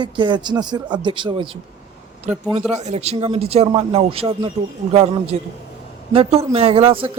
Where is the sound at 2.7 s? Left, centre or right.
Right.